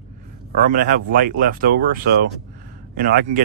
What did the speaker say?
Or I'm going to have light left over, so, you know, I can get